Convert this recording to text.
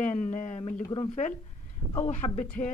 من القرنفل أو حبة هيل.